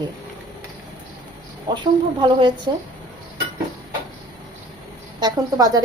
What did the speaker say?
অসম্ভব ভালো হয়েছে। এখন তো বাজারে।